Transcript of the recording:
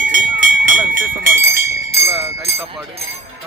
நல்லா விசேஷமாக இருக்கும். நல்லா கறி சாப்பாடு.